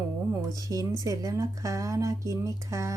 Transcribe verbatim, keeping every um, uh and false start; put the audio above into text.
หมูหมูชิ้นเสร็จแล้วนะคะ น่ากินไหมคะ?